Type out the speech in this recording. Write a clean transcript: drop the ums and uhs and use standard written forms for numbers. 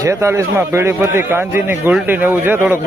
46માં પીળી પત્તી, કાંજીની ગુલટી ને એવું છે થોડુંક.